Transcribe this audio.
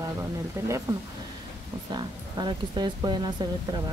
En el teléfono, o sea, para que ustedes puedan hacer el trabajo.